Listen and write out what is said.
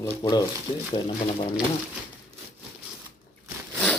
கூட வச்சுட்டு இப்போ என்ன பண்ண போகிறோம்னா,